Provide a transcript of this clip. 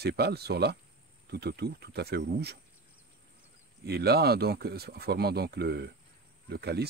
Sépales sont là, tout autour, tout à fait rouges. Et là, donc, formant donc le calice.